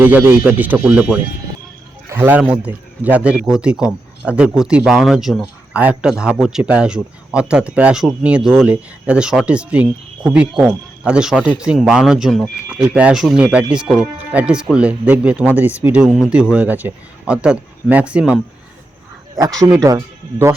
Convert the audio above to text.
যাবে এই প্র্যাকটিসটা করলে পরে। খেলার মধ্যে যাদের গতি কম, তাদের গতি বাড়ানোর জন্য আরেকটা ধাপ হচ্ছে প্যারাশুট। অর্থাৎ প্যারাশুট নিয়ে দৌড়লে যাদের শর্ট স্প্রিং খুবই কম, তাদের শর্ট স্প্রিং বাড়ানোর জন্য এই প্যারাশুট নিয়ে প্র্যাকটিস করো। প্র্যাকটিস করলে দেখবে তোমাদের স্পিডের উন্নতি হয়ে গেছে। অর্থাৎ ম্যাক্সিমাম 100 মিটার 10।